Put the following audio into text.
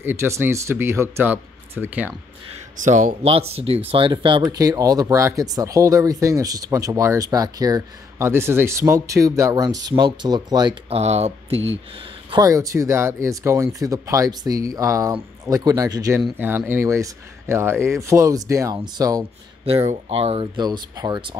It just needs to be hooked up to the cam. So lots to do. So I had to fabricate all the brackets that hold everything. There's just a bunch of wires back here. This is a smoke tube that runs smoke to look like the cryotube that is going through the pipes, the liquid nitrogen, and anyways, it flows down. So there are those parts.